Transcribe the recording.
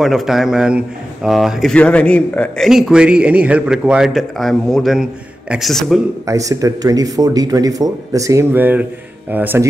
Point of time, and if you have any query, any help required, I'm more than accessible. I sit at 24 D24, the same where Sanjeev.